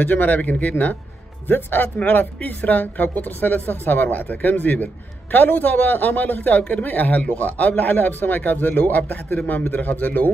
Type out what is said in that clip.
መጀመርያ ቢክን ከይድና ዘጸኣት ምዕራፍ 20 ካብ ቁፅሪ 3 ክሳብ 4 ከምዚ ይብል፣ ካልኦት ኣማልኽቲ ኣብ ቅድመይ ኣይሃሉኻ፣ ኣብ ላዕሊ ኣብ ሰማይ ካብ ዘለዉ፣ ኣብ ታሕቲ ድማ ምድሪ ካብ ዘለዉ።